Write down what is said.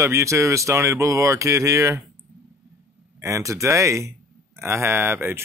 Up YouTube, it's Stoney the Boulevard Kid here, and today I have a